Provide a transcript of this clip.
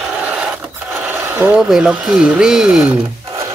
Oh, belok kiri.